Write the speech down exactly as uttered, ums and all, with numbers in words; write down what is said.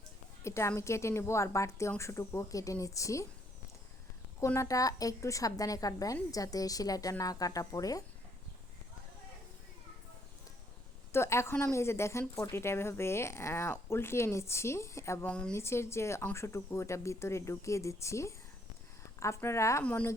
এটা আমি কেটে নিব আর বাড়তি অংশটুকু কেটে নিচ্ছি। কোনাটা একটু সাবধানে কাটবেন যাতে সেলাইটা না কাটা পড়ে। তো এখন আমি এই যে দেখেন পটিটা এভাবে উল্টিয়ে নিচ্ছি এবং নিচের যে অংশটুকু এটা ভিতরে ঢুকিয়ে দিচ্ছি। আপনারা মনোযোগ।